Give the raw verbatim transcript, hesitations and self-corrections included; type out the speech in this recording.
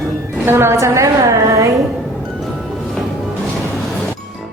น้องๆจำได้ไหม